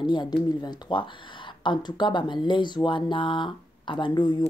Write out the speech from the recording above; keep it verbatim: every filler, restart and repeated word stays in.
Année ya deux mille vingt-trois, en tout cas bamalaise wana abandi.